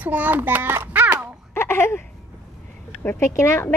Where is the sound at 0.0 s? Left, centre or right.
Right.